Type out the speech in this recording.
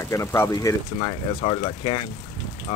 Gonna probably hit it tonight as hard as I can.